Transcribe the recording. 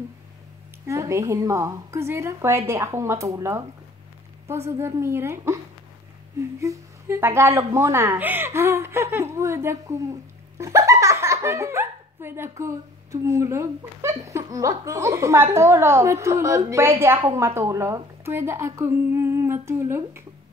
Sabihin mo, Cos'era? Pwede akong matulog? Posso dormire? Tagalog muna. Pwede ako tumulog. Matulog. Matulog. Pwede akong matulog? Pwede akong matulog.